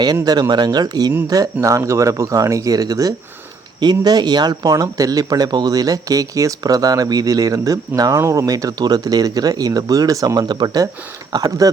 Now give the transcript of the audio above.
பயன் தரும் மரங்கள் இந்த 4 வரப்பு காணிக்கை இருக்குது. இந்த யாழ்ப்பாணம் தெல்லிப்பளை பகுதியில் KKS பிரதான வீதியிலிருந்து 400 மீட்டர் தூரத்தில் இருக்கிற இந்த வீடு சம்பந்தப்பட்ட அர்த்த